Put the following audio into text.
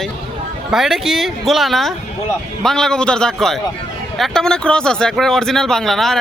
ভাই এটা কি গোলা না বাংলা কবুতর যাক কয়? একটা মনে ক্রস আছে, একবারে অরিজিনাল বাংলা না, আর।